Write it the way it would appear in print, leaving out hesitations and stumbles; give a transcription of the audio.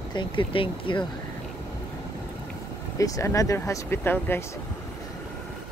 Thank you, thank you. It's another hospital, guys.